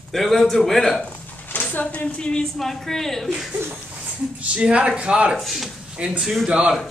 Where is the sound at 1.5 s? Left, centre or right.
Left; by 2.4 s centre.